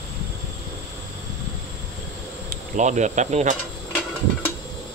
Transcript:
รอเดือดแป๊บนึงครับ